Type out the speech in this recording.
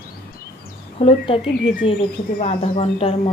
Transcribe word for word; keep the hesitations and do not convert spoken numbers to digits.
হলুদটাকে ভিজিয়ে রেখে দেবো আধা ঘন্টার মতো।